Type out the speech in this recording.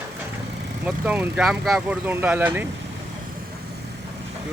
మొత్తం జామ్ కాకూడదు ఉండాలని.